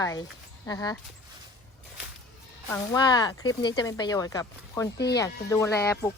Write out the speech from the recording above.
นะคะ หวังว่าคลิปนี้จะเป็นประโยชน์กับคนที่อยากจะดูแลปลูก